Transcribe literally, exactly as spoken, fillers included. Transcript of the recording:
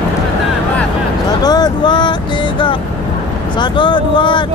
Satu, dua, tiga. Satu, dua.